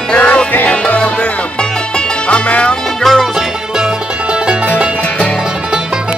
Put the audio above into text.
Girls can love them. Our mountain girls can love.